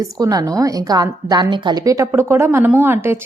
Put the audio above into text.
తీసుకున్నాను. ఇంకా దాన్ని కలిపేటప్పుడు కూడా మనము అంటే